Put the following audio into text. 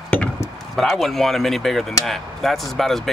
But I wouldn't want them any bigger than that. That's about as big.